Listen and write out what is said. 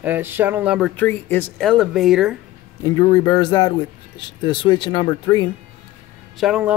Channel number 3 is elevator, and you reverse that with the switch number 3. Channel